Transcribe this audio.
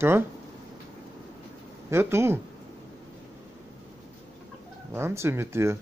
Komm. Ja, du. Wahnsinn mit dir.